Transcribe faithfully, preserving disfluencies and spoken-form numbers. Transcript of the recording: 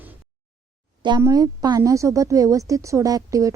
त्यामुळे पाण्यासोबत व्यवस्थित सोडा ॲक्टिवेट.